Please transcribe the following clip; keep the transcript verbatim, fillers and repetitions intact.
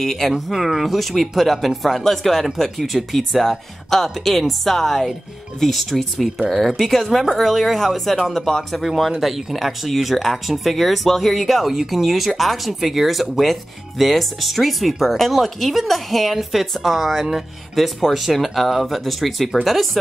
And hmm, who should we put up in front? Let's go ahead and put Putrid Pizza up inside the Street Sweeper. Because remember earlier how it said on the box, everyone, that you can actually use your action figures? Well, here you go. You can use your action figures with this Street Sweeper. And look, even the hand fits on this portion of the Street Sweeper. That is so